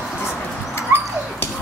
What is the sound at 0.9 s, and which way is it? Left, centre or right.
Dog, right.